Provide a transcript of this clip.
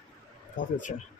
काफ़ी अच्छा है।